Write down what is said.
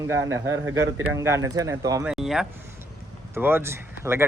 અને હર ઘર તિરંગા ને છે ને, તો અમે અહીંયા ધ્વજ લગાડી.